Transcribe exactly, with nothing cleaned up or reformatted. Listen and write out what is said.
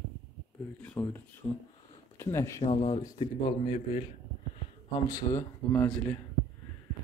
Böyük soyuducusu. Bütün əşyalar, istiqbal mebel hamısı bu mənzili.